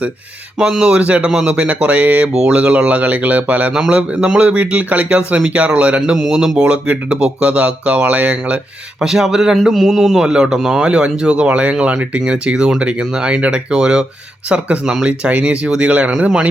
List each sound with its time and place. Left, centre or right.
0.6 s speech: centre
2.3 s speech: centre
6.1 s speech: centre
9.0 s speech: centre